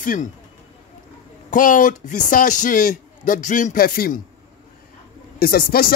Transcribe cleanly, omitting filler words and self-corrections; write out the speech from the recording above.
Perfume called Versace the Dream Perfume. It's a special.